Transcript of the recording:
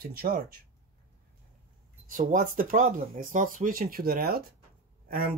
In charge. So what's the problem? It's not switching to the red, and